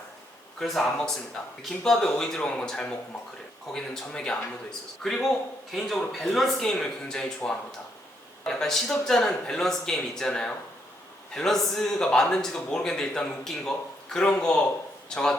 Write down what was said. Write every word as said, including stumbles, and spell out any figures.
그래서 안 먹습니다. 김밥에 오이 들어간 건 잘 먹고 막 그래요. 거기는 점액이 안 묻어 있어서. 그리고 개인적으로 밸런스 게임을 굉장히 좋아합니다. 약간 시덥잖은 밸런스 게임 있잖아요. 밸런스가 맞는지도 모르겠는데 일단 웃긴 거, 그런 거 저가.